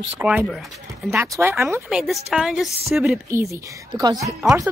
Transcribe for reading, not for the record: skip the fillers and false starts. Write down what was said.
Subscriber, and that's why I'm gonna make this challenge super easy because our